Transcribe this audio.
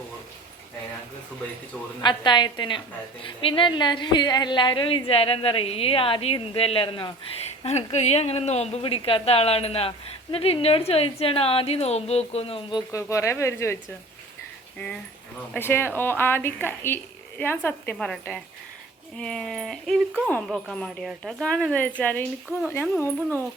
ഞങ്ങൾക്ക് സുബൈക്ക് ചോറ്. അത്തായത്തിന്. പിന്നെ എല്ലാവരും വിചാരം എന്താ പറയുക, ഈ ആദ്യം ഹിന്ദു അല്ലായിരുന്നോ, അനക്ക് ഈ അങ്ങനെ നോമ്പ് പിടിക്കാത്ത ആളാണെന്നാ. എന്നിട്ട് എന്നോട് ചോദിച്ചാണ് ആദ്യം നോമ്പ് വെക്കുമോ നോമ്പ് വെക്കുമോ, കുറേ പേര് ചോദിച്ചു. പക്ഷേ ആദ്യം ഞാൻ സത്യം പറയട്ടെ, എനിക്ക് നോമ്പ് നോക്കാൻ മടിയാട്ടോ. കാരണം എന്താ വെച്ചാൽ എനിക്ക് ഞാൻ നോമ്പ്.